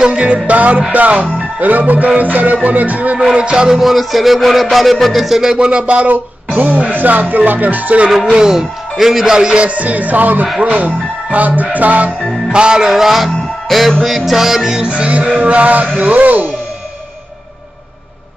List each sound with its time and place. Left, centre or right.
0.0 s music: right
3.3 s music: right
3.8 s a sound: centre
5.7 s music: right
8.3 s music: centre
8.5 s speech: centre
9.6 s music: right
12.5 s music: right
12.9 s music: centre
14.0 s speech: centre
14.8 s music: right